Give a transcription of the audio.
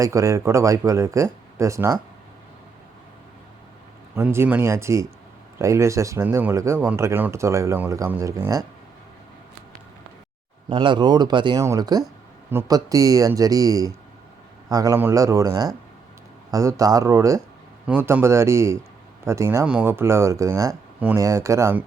குறையிற கூட வாய்ப்புகள் இருக்குது பேசுனா. வஞ்சி மணியாச்சி ரயில்வே ஸ்டேஷன்லேருந்து உங்களுக்கு 1.5 கிலோமீட்டர் தொலைவில் உங்களுக்கு அமைஞ்சிருக்குங்க. நல்லா ரோடு பார்த்தீங்கன்னா உங்களுக்கு 35 அடி அகலமுள்ள ரோடுங்க. அதுவும் தார் ரோடு. 150 அடி பார்த்திங்கன்னா முகப்பில் இருக்குதுங்க. 3 ஏக்கர்.